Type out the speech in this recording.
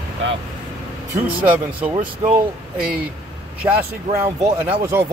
Wow. 2.7, so we're still a chassis ground volt, and that was our